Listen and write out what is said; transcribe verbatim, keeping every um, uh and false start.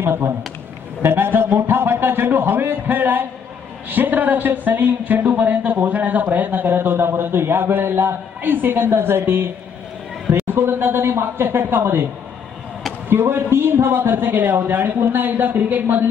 महत्वाने. दरम्यानचा मोठा फटका, चेंडू हवेत खेळलाय. क्षेत्ररक्षक सलीम चेंडूपर्यंत पोहोचण्याचा प्रयत्न करत होता, परंतु या वेळेला काही सेकंदासाठी गोलंदाजाने मागच्या षटकामध्ये केवळ तीन धावा खर्च केल्या होत्या आणि पुन्हा एकदा क्रिकेटमधले.